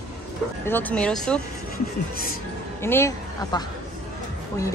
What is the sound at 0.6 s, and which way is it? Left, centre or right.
Speech, centre.